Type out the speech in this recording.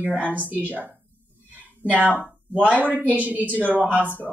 Your anesthesia. Now, why would a patient need to go to a hospital?